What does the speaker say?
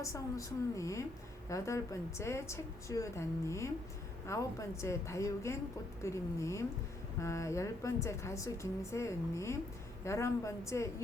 허성숙님, 여덟 번째 책주단님, 아홉 번째 다육엔 꽃그림님, 10번째 가수 김세은님, 11번째.